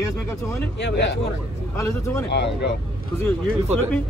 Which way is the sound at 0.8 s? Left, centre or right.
Left.